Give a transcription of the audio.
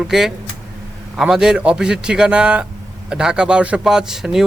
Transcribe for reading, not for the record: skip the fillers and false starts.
সকলকে। আমাদের অফিসের ঠিকানা ঢাকা 1205 নিউ।